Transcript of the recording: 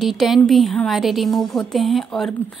D-Tan भी हमारे remove होते हैं और।